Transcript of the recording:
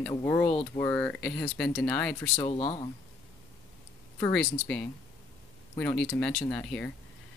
A world where it has been denied for so long. For reasons being. We don't need to mention that here.